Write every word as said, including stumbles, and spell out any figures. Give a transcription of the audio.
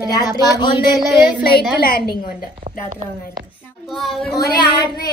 രാത്രി ഒന്നരക്ക് flight landing ഉണ്ട്. രാത്രി ഒന്നരക്ക്. ഓനെ ആടുന്ന്.